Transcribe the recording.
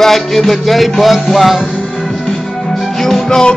Back in the day, Buckwild. You know.